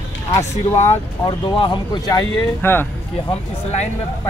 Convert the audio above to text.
आशीर्वाद और दुआ हमको चाहिए कि हम इस लाइन में।